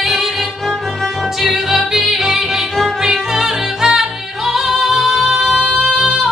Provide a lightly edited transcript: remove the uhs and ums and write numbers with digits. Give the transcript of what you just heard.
To the beat, we could have had it all.